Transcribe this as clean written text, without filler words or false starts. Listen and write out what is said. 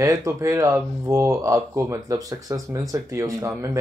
है तो फिर आप वो आपको मतलब सक्सेस मिल सकती है उस काम में।